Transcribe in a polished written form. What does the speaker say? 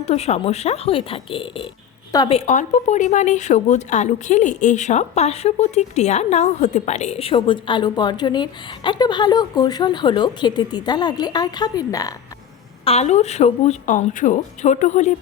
সমস্যা হয়ে থাকে। তবে অল্প পরিমাণে সবুজ আলু খেলে এইসব পার্শ্ব প্রতিক্রিয়া নাও হতে পারে। সবুজ আলু বর্জনের একটা ভালো কৌশল হলো খেতে তিতা লাগলে আর খাবেন না। আলুর সবুজ অংশ ছোট হলে।